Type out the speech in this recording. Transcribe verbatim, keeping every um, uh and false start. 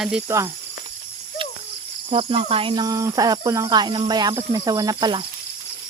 Dito ah. Sarap ng kain ng, sarap po ng kain ng bayabas. May sawa na pala.